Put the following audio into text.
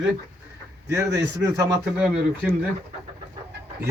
Diğeri de ismini tam hatırlayamıyorum, kimdi?